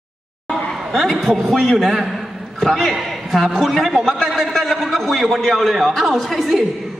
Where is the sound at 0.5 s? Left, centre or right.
Centre.